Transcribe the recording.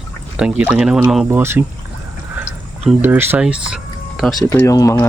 Kitang-kita nyo naman mga bossing. Undersize. Tapos ito yung mga